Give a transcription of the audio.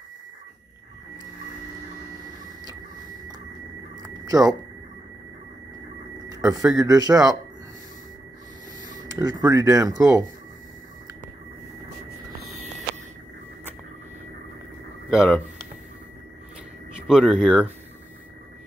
So, I figured this out. It's pretty damn cool. Got a splitter here.